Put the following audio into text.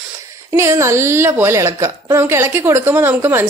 ഇനി ഇത് നല്ലപോലെ ഇളക്കുക. അപ്പൊ നമുക്ക് ഇളക്കി കൊടുക്കുമ്പോൾ നമുക്ക്